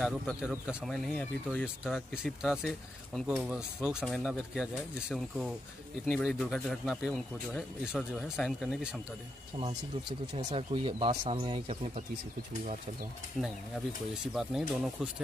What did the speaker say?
आरोप प्रत्यारोप का समय नहीं है अभी, तो इस तरह किसी तरह से उनको शोक संवेदना व्यक्त किया जाए जिससे उनको इतनी बड़ी दुर्घटना पे उनको जो है ईश्वर जो है सहन करने की क्षमता दे। क्या मानसिक रूप से कुछ ऐसा कोई बात सामने आई कि अपने पति से कुछ विवाद चल रहा है? नहीं, अभी कोई ऐसी बात नहीं, दोनों खुश थे।